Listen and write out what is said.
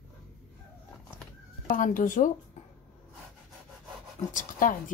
غندوزو التقطاع.